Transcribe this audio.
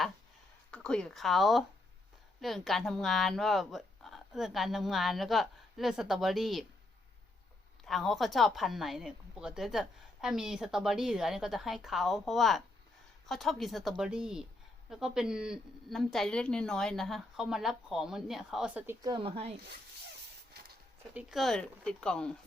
ก็คุยกับเขา เรื่องการทำงานว่า เรื่องการทำงานแล้วก็เรื่องสตรอเบอรี่ ถามเขาเขาชอบพันธุ์ไหนเนี่ย ปกติจะถ้ามีสตรอเบอรี่เหลือเนี่ยก็จะให้เขาเพราะว่า เขาชอบกินสตรอเบอรี่ แล้วก็เป็นน้ำใจเล็กๆน้อยๆนะคะเขามารับของมันเนี่ยเขาเอาสติกเกอร์มาให้ สติกเกอร์ติดกล่อง